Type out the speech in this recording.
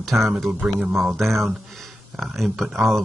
Time, it'll bring them all down and put all of